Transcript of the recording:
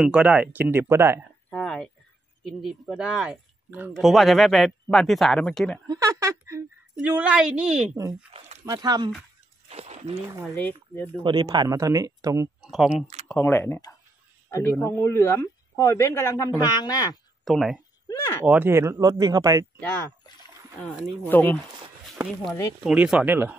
ก็ได้ กินดิบก็ได้ ใช่ กินดิบก็ได้นึ่งก็ ผมว่าจะแวะไปบ้านพี่สานะเมื่อกี้เนี่ย อยู่ไรนี่ มาทำนี่หัวเล็กเดี๋ยวดู พอดีผ่านมาทางนี้ ตรงคลองแหละเนี่ย อันนี้ของงูเหลือมพ่อเบ้นกำลังทำทางนะ ตรงไหน น่ะ อ๋อที่เห็นรถวิ่งเข้าไป จ้าอันนี้หัว ตรง เล็กนี่หัวเล็ก ตรงรีสอร์ทเนี่ยเหรอ?